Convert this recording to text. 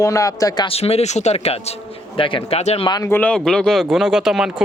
আপনার কাশ্মীরি সুতার কাজ। দেখেন কাজের মানগুলো গুণগত মান খুব।